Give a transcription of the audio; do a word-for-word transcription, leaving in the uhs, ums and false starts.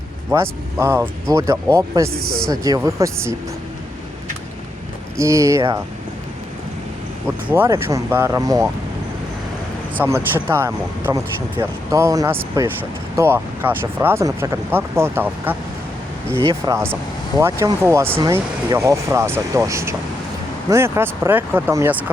У вас а, буде опис дійових осіб. І у творі, якщо ми беремо, саме читаємо драматичний твір, то у нас пишуть, хто каже фразу, наприклад, Наталка Полтавка, її фраза. Потім Возний, його фраза тощо. Ну, якраз прикладом яскравим.